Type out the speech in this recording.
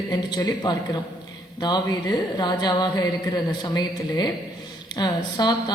என்று சொல்லி பார்க்கிறோம். தாவீது ராஜாவாக இருக்கிற அந்த சமயத்திலே.